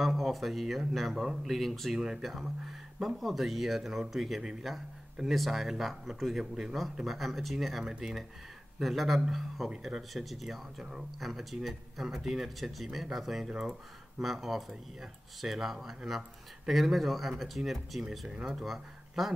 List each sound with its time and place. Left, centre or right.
0.0 s speech: centre
13.5 s speech: centre